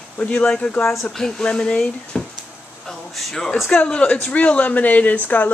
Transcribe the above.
Would you like a glass of pink lemonade? Oh, sure. It's got a little, it's real lemonade, and it's got a